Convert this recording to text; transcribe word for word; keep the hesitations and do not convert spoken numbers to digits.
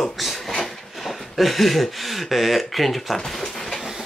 Folks, uh, change of plan.